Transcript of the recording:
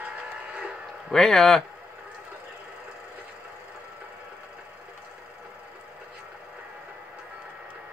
Where?